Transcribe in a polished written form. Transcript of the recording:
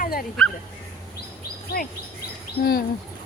झाली तिकडं होय. हम्म.